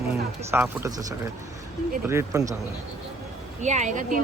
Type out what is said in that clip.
6 फुटाचं सगळे. रेट पण चांगला आहे. ये आएगा 3.